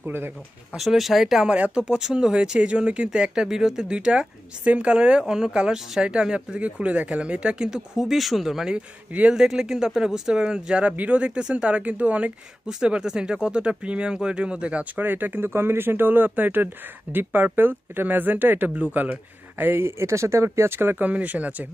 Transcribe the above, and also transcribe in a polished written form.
খুলে দেখো। আসলে শাড়িটা আমার এত পছন্দ হয়েছে, এই জন্য কিন্তু একটা ভিডিওতে দুইটা সেম কালারে অন্য কালার শাড়িটা আমি আপনাদেরকে খুলে দেখালাম। এটা কিন্তু খুবই সুন্দর, মানে রিয়েল দেখলে কিন্তু আপনারা বুঝতে পারবেন, যারা ভিডিও দেখতেছেন তারা কিন্তু অনেক বুঝতে পারতেছেন এটা কতটা প্রিমিয়াম কোয়ালিটির মধ্যে কাজ করে। এটা কিন্তু কম্বিনেশনটা হলো আপনার এটা ডিপ পার্পেল, এটা ম্যাজেন্টা, এটা ব্লু কালার, আর এটার সাথে আবার পেঁয়াজ কালার কম্বিনেশন আছে।